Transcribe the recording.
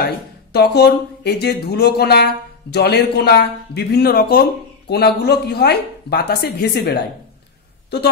তখন এই যে ধুলো কণা, জলের কণা, বিভিন্ন রকম কণাগুলো কি হয়, বাতাসে ভেসে বেড়ায়। তো।